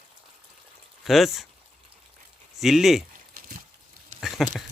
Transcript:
Kız. Zilli.